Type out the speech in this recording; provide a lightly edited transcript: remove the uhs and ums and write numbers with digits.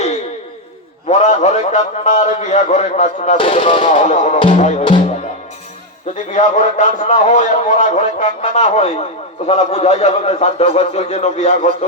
মরা ঘরে কান্না আর বিয়া ঘরে নাচ না না হলে কোনো কথাই হইবে না। যদি বিয়া ঘরে ডান্স না হয় আর মরা ঘরে কান্না না হয়, তো শালা বোঝাই যাবে না শ্রাদ্ধ ঘর চলছে না বিয়া ঘর।